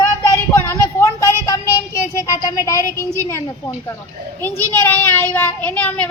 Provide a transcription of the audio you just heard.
જવાબદારી કોણ? અમે ફોન કરી તો અમને એમ કહે છે કે આ તમે ડાયરેક્ટ એન્જિનિયરને ફોન કરો. એન્જિનિયર અહીંયા આવ્યા, એને અમે.